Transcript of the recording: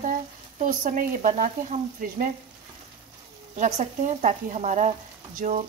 है तो उस समय ये बना के हम फ्रिज में रख सकते हैं ताकि हमारा जो